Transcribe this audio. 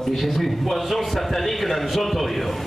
De Jésus. Poison satanique na nzoto oyo.